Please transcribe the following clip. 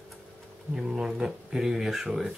Немного перевешивает.